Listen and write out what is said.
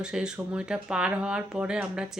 সেই সময়টা পার হওয়ার পরে আমরা।